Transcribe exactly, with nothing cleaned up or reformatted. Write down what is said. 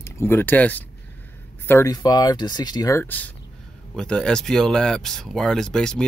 I'm gonna test thirty-five to sixty hertz with the S P L Labs wireless bass meter.